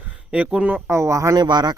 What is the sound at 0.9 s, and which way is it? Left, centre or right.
Speech, right.